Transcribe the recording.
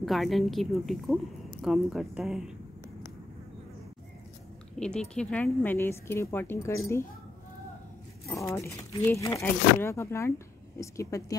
Garden की beauty को कम करता है। ये देखिए फ्रेंड, मैंने इसकी रिपोर्टिंग कर दी। और ये है एक्सोरा का प्लांट, इसकी पत्तियां।